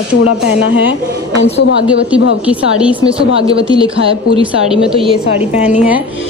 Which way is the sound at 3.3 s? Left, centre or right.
Centre.